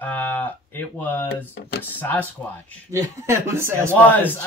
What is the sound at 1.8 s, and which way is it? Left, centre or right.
Speech, centre.